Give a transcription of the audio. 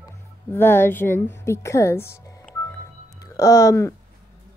version because